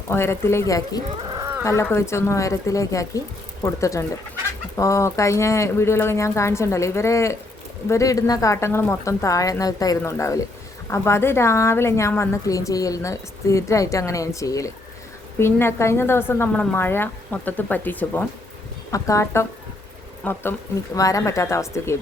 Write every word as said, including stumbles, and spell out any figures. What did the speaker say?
ഉയരത്തിലേക്കാക്കി, കല്ലൊക്കെ വെച്ചൊന്ന് ഉയരത്തിലേക്കാക്കി കൊടുത്തിട്ടുണ്ട്. അപ്പോൾ കഴിഞ്ഞ വീഡിയോയിലൊക്കെ ഞാൻ കാണിച്ചിട്ടുണ്ടല്ലോ, ഇവരെ ഇവരിടുന്ന കാട്ടങ്ങൾ മൊത്തം താഴെ നിലത്തായിരുന്നു ഉണ്ടാവൽ. അപ്പോൾ അത് രാവിലെ ഞാൻ വന്ന് ക്ലീൻ ചെയ്യലിന് സ്ഥിരമായിട്ട് അങ്ങനെ ഞാൻ ചെയ്യൽ. പിന്നെ കഴിഞ്ഞ ദിവസം നമ്മുടെ മഴ മൊത്തത്തിൽ പറ്റിച്ചപ്പോൾ ആ കാട്ടം മൊത്തം വാരാൻ പറ്റാത്ത അവസ്ഥയൊക്കെ.